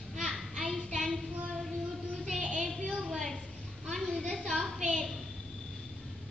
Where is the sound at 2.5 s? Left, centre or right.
Centre.